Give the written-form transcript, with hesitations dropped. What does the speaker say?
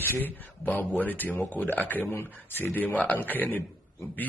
Babu wani taimako da aka yi mun, sai dai ma an kai ni.